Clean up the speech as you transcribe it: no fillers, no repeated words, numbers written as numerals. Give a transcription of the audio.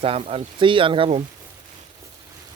สามอันสี่อันครับผม